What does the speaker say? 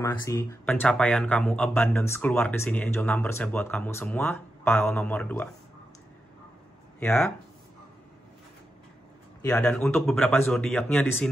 Masih pencapaian kamu, abundance keluar di sini angel numbersnya buat kamu semua, pile nomor 2. Ya. Ya, dan untuk beberapa zodiaknya di sini.